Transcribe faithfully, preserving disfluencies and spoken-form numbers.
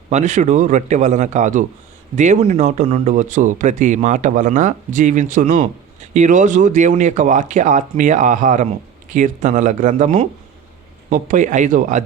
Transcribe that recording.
మనుషుడు రొట్టె వలన కాదు, దేవుని నోట నుండి వచ్చు ప్రతి మాట వలన జీవించును. ఈరోజు దేవుని యొక్క వాక్య ఆత్మీయ ఆహారము కీర్తనల గ్రంథము ముప్పై ఐదవ.